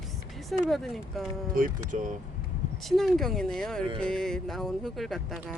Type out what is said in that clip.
햇살 받으니까 더 이쁘죠. 친환경이네요. 이렇게 나온 흙을 갖다가.